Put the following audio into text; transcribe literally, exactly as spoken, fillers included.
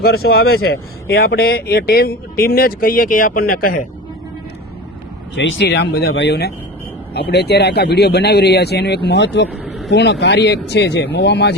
સંઘર્ષો આવે છે એ આપણે એ ટીમ ટીમને જ કહીએ કે એ આપણને કહે. જય શ્રી રામ બધા ભાઈઓને. આપણે અત્યારે આખા વિડીયો બનાવી રહ્યા છે, એનું એક મહત્વપૂર્ણ કાર્ય એક છે જે મવામાં.